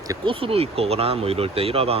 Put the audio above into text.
꽃으로 있거나 뭐 이럴 때 1화방.